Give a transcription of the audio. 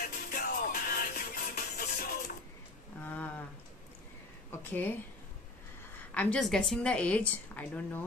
Okay, I'm just guessing the age. I don't know.